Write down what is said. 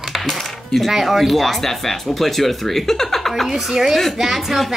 Did I already die? You lost that fast. We'll play 2 out of 3. Are you serious? That's how fast.